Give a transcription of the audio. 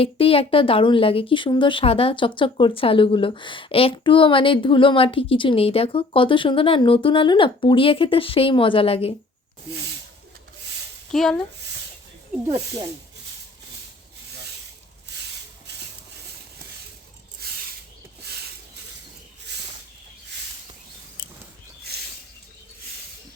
দেখতেই একটা দারুণ লাগে, কি সুন্দর সাদা চকচক করছে আলুগুলো, একটুও মানে ধুলো মাটি কিছু নেই। দেখো কত সুন্দর না নতুন আলু না পুড়িয়ে খেতে সেই মজা লাগে। কি আলু? দোতি আলু।